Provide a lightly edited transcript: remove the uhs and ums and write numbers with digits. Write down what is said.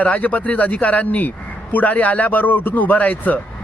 राजपत्रित अधिकाऱ्यांनी पुढारी आल्याबरोबर उठून उभं राहायचं.